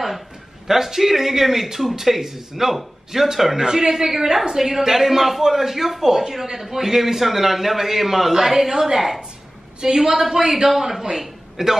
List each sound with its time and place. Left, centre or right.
0.7 s a man's voice: centre
3.6 s a woman's voice: right